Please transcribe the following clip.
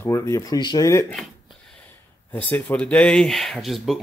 Greatly appreciate it. That's it for today. I just booked